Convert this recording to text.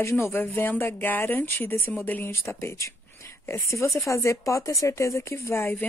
De novo, é venda garantida esse modelinho de tapete. Se você fazer, pode ter certeza que vai vender.